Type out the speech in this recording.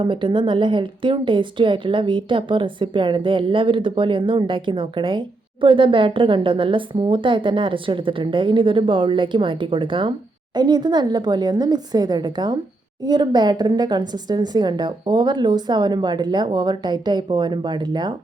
പറ്റുന്ന നല്ല ഹെൽത്തിയും ടേസ്റ്റിയും ആയിട്ടുള്ള വീറ്റ് അപ്പം റെസിപ്പിയാണിത്. എല്ലാവരും ഇതുപോലെ ഒന്ന് ഉണ്ടാക്കി നോക്കണേ. ഇപ്പോൾ ഇത് ബാറ്റർ കണ്ടോ, നല്ല സ്മൂത്തായി തന്നെ അരച്ചെടുത്തിട്ടുണ്ട്. ഇനി ഇതൊരു ബൗളിലേക്ക് മാറ്റി കൊടുക്കാം. ഇനി ഇത് നല്ലപോലെ ഒന്ന് മിക്സ് ചെയ്തെടുക്കാം. ഈ ഒരു ബാറ്ററിന്റെ കൺസിസ്റ്റൻസി കണ്ടോ, ഓവർ ലൂസ് ആവാനും പാടില്ല, ഓവർ ടൈറ്റായി പോകാനും പാടില്ല.